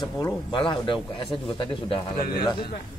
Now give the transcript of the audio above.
10 malah udah UKS-nya juga tadi sudah alhamdulillah.